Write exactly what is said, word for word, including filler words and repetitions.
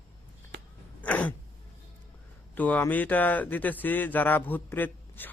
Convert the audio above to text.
তো আমি এটা দিতেছি যারা ভূত প্রেত।